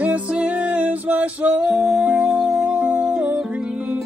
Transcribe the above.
This is my story.